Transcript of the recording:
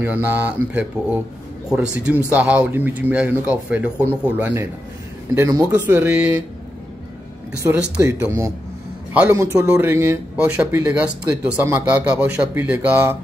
Yona mphepho o gore sedimo sa gago le medimo ya yone kaofela e kgone go lwanela. And then mo ke swere seqeto mo. Ga le motho o le goreng ba o shapile ka seqeto sa makaka, ba o shapile ka.